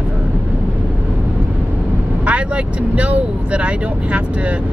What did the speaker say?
I like to know that I don't have to